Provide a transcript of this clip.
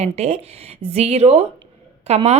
అంటే 0,